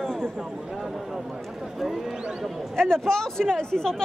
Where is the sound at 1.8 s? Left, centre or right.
Centre.